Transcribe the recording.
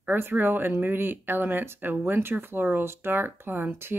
Ethereal and moody elements of winter florals, dark plum,